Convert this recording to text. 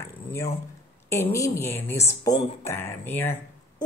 Bagno e mi viene spontanea.